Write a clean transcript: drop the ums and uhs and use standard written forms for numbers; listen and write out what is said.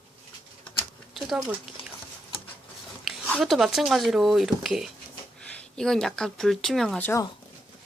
뜯어볼게요. 이것도 마찬가지로 이렇게, 이건 약간 불투명하죠?